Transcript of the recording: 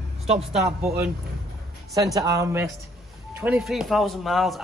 Stop start button, centre armrest, 23,000 miles.